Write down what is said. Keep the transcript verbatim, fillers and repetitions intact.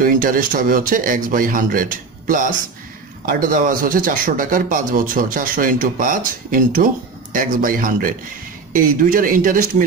Interest হবে হচ্ছে x by hundred plus আরেকটা দেওয়া আছে হচ্ছে চারশো টাকার পাঁচ বছর, চারশো ইন্টু পাঁচ into x by hundred. এই দুইটার ইন্টারেস্ট।